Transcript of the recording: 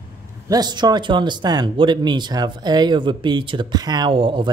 Let's try to understand what it means to have a over b to the power of